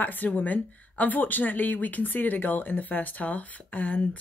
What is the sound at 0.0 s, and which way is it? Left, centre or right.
A woman's voice, left.